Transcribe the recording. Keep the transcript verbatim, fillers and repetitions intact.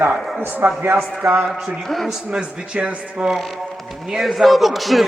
Ósma gwiazdka, czyli ósme zwycięstwo Gniezna. Znowu krzywo.